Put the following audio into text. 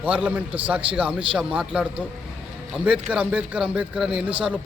Parliament సాక్షిగా అమిత్ షా మాట్లాడుతూ అంబేద్కర్ అంబేద్కర్ అంబేద్కర్ అని ఎన్నిసార్లు.